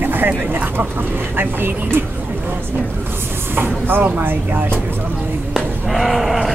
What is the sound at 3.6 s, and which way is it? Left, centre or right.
Speech, right.